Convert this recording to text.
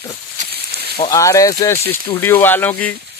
और RSS studio वालों की।